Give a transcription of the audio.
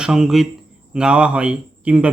সঙ্গীত গাওয়া হয় কিংবা।